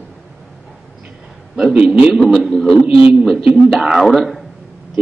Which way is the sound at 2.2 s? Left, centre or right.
Centre.